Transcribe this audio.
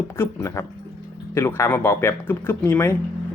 กึบๆนะครับ ที่ลูกค้ามาบอกแบบกึบๆมีไหม